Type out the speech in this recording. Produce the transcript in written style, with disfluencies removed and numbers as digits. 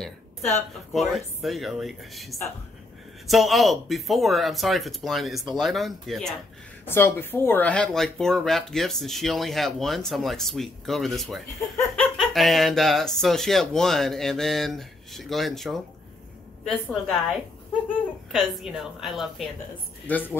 Up, of course. Well, wait, there you go. Wait, she's. Oh. So, oh, before, I'm sorry if it's blind. Is the light on? Yeah, it's on. So before, I had like 4 wrapped gifts and she only had 1. So I'm like, sweet, go over this way. And so she had 1, and then go ahead and show him. This little guy, because, you know, I love pandas. This,